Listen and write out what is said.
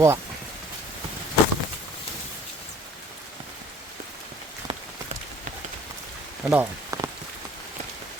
പോവാം. കണ്ടോ?